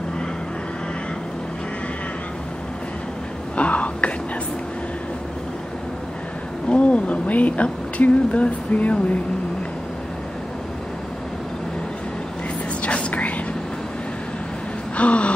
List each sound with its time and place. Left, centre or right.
3.5 s whispering: left
6.7 s speech: left
12.8 s whispering: left
15.0 s a sound: left